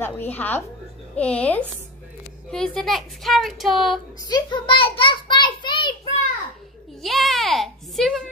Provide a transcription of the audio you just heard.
That we have is, who's the next character? Superman, that's my favorite! Yeah! Superman.